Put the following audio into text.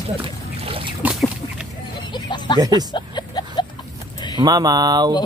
Guys. Mamaw.